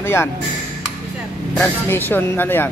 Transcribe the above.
Ano yan? Transmission, ano yan?